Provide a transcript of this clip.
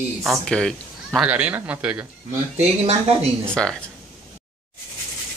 Isso. Ok. Margarina? Manteiga? Manteiga e margarina. Certo.